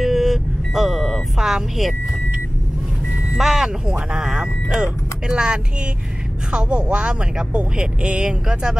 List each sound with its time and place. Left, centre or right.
0.0 s vehicle: centre
3.3 s speech: centre